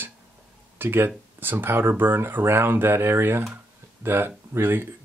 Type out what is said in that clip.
To get some powder burn around that area that really